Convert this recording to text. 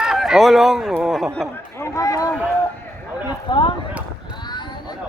โอ้ลงโอ้ ลงครับลง7-2